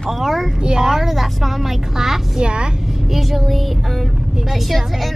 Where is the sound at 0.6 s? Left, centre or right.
Right.